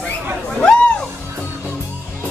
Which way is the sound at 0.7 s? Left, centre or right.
Centre.